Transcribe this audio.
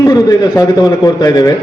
ಹೃದಯದ ಸ್ವಾಗತವನ್ನು ಕೋರ್ತಾ ಇದ್ದೇವೆ.